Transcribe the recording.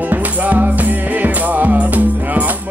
तुझा देवा. राम.